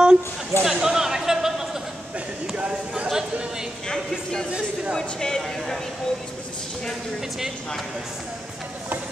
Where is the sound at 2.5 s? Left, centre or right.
Right.